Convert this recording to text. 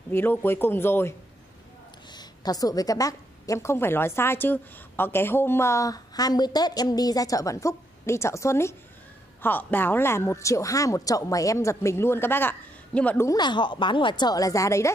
Vì lô cuối cùng rồi. Thật sự với các bác, em không phải nói sai chứ. Ở cái hôm 20 Tết em đi ra chợ Vạn Phúc, đi chợ Xuân ý, họ báo là 1,2 triệu một chậu mà em giật mình luôn các bác ạ. Nhưng mà đúng là họ bán ngoài chợ là giá đấy đấy.